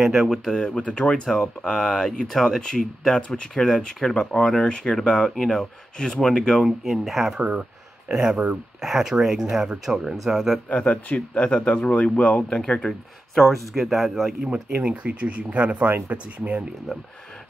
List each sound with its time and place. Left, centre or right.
0.0 s speech: centre
0.5 s speech: centre
0.7 s speech: left
6.6 s speech: centre
8.1 s speech: centre
10.7 s speech: left
13.3 s speech: centre
14.4 s speech: right